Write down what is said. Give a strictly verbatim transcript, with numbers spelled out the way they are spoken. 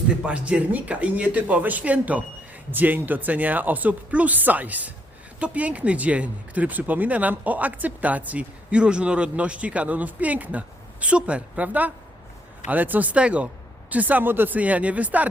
Października i nietypowe święto. Dzień doceniania osób plus size. To piękny dzień, który przypomina nam o akceptacji i różnorodności kanonów piękna. Super, prawda? Ale co z tego? Czy samo docenianie wystarczy?